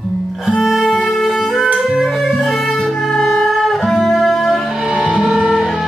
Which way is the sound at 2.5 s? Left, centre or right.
Centre.